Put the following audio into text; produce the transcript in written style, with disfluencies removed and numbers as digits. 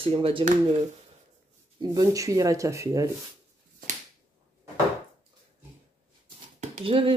On va dire une bonne cuillère à café. Allez. Je vais